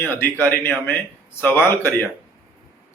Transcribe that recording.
અધિકારીને અમે સવાલ કર્યા.